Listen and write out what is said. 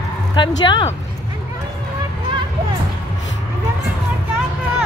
Come jump.